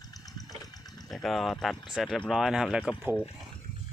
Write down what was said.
แล้วก็ตัดเสร็จเรียบร้อยนะครับ แล้วก็ผูก